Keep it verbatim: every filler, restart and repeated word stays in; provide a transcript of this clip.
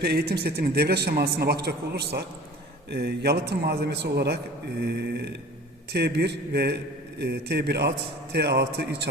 Eğitim setinin devre şemasına bakacak olursak e, yalıtım malzemesi olarak e, T bir ve e, T bir alt, T altı iç.